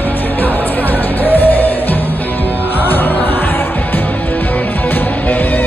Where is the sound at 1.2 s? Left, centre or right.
Left.